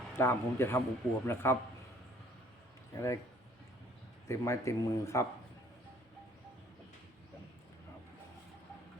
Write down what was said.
ด้ามผมจะทำอวบๆนะครับ จะได้ เต็มไม้เต็มมือครับ